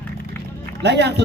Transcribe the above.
และอย่างสุด